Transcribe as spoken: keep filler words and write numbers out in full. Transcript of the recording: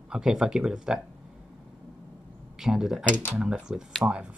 Okay, if I get rid of that candidate eight, then I'm left with five.